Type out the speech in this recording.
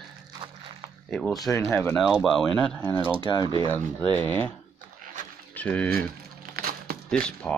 It will soon have an elbow in it, and it'll go down there to this pipe.